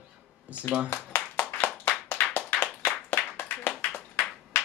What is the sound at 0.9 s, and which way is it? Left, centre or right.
Clapping, left.